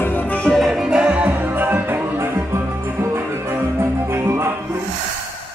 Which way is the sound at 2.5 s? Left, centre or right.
Right.